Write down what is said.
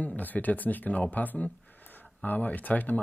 Das wird jetzt nicht genau passen, aber ich zeichne mal.